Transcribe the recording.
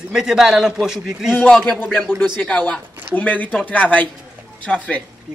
Mete bagay la nan pòch ou, Pikliz. M wè w gen pwoblèm pou dosye kay ou a. Ou merite yon travay. Sa w ap fè?